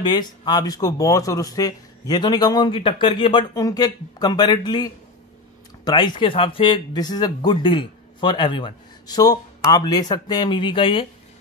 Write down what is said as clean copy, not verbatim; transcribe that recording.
Base. आप इसको boss और उससे, ये तो नहीं कहूंगा उनकी टक्कर की है, बट उनके कंपैरेटिवली प्राइस के हिसाब से this is a good deal for everyone. So आप ले सकते हैं मीवी का ये।